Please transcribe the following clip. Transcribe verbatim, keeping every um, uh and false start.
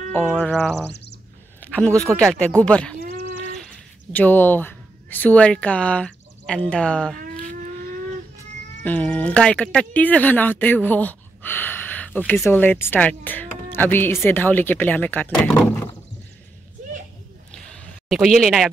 और हम लोग उसको क्या कहते हैं, गोबर, जो सुअर का एंड गाय का टट्टी से बनाते हैं वो। Okay, so let's start. अभी इसे धावले के पहले हमें काटना है। देखो ये लेना है।